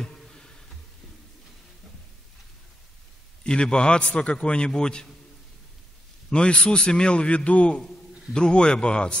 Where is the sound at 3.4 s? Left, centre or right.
Centre.